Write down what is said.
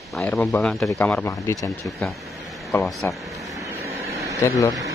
Air pembuangan dari kamar mandi dan juga kloset. Oke, lur.